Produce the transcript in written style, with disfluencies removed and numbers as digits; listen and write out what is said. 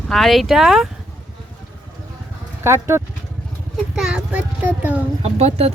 আর এইটা কার? এটা আব্বার। আব্বার।